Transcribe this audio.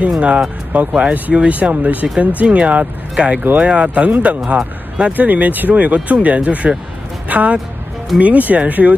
啊，包括 SUV 项目的一些跟进呀、改革呀等等哈。那这里面其中有个重点就是，它明显是有。